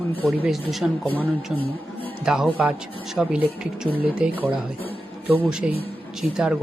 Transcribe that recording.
পরিবেশ দূষণ কমানোর জন্য দাহ কাজ সব ইলেকট্রিক চুল্লিতেই করা হয়, তবু সেই চিতার।